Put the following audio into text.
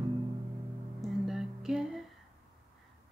And I get.